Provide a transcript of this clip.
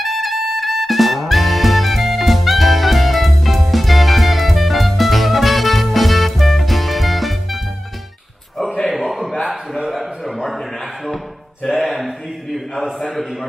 Okay, welcome back to another episode of Market International. Today I'm pleased to be with Alessandro Di.